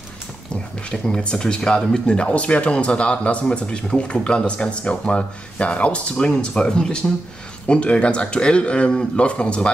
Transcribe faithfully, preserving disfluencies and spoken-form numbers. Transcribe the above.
Ja, wir stecken jetzt natürlich gerade mitten in der Auswertung unserer Daten. Da sind wir jetzt natürlich mit Hochdruck dran, das Ganze auch mal ja, rauszubringen, zu veröffentlichen. Und äh, ganz aktuell ähm, läuft noch unsere